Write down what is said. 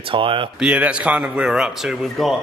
Tire. But yeah, that's kind of where we're up to. We've got